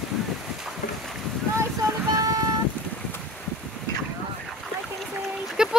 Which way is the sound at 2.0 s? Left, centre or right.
Right.